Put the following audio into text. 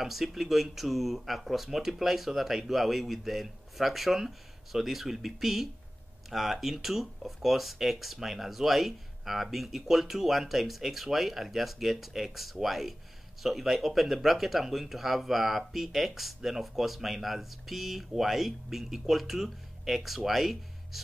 I'm simply going to cross multiply so that I do away with the fraction. So this will be p into, of course, x minus y being equal to 1 times xy. I'll just get xy. So if I open the bracket, I'm going to have px, then of course minus py being equal to xy.